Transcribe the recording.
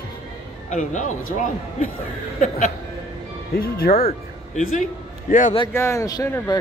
I don't know. What's wrong? He's a jerk. Is he? Yeah, that guy in the center back.